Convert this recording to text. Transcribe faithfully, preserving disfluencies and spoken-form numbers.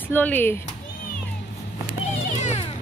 Slowly.